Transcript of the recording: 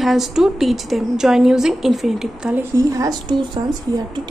Has to teach them. Join using infinitive. তাহলে he has two sons, he had to.